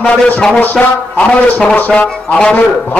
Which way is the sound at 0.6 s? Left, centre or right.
Left.